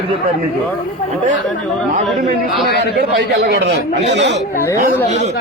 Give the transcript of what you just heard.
చెప్పారు మీకు? అంటే మా గుడి మేము చూసుకునే దానికి కూడా పైకి వెళ్ళకూడదు, అంతేనా? లేదు.